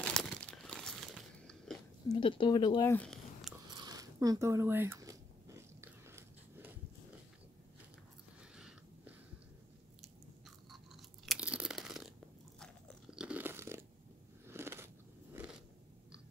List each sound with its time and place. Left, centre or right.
0.0 s crumpling: centre
2.0 s speech: left; by 3.5 s centre
3.7 s a sound: centre
5.8 s biting: centre
8.5 s a sound: centre
10.7 s chewing: centre
12.5 s crunch: centre
14.5 s biting: centre